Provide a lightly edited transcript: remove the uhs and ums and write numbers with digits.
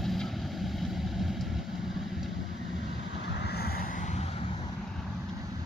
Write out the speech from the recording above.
(no speech)